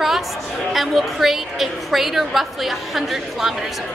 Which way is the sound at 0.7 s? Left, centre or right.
Centre.